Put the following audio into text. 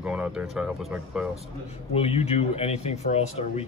Going out there and try to help us make the playoffs. Will you do anything for All-Star Week?